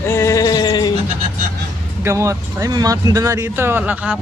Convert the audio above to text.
Eh, gamot. Ay, may mga tinda na dito.